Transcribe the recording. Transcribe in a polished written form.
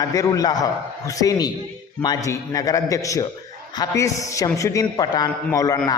नादेरुल्लाह हुसेनी, माजी नगराध्यक्ष हाफिज शमशुद्दीन पठाण, मौलाना.